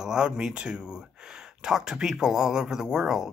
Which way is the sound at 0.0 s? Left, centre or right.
Centre.